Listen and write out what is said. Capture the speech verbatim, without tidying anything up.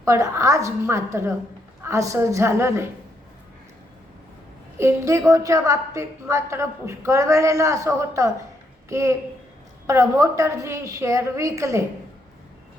पण आज मात्र असं झालं नाही. इंडिगोच्या बाबतीत मात्र पुष्कळ वेळेला असं होतं की प्रमोटरनी शेअर विकले.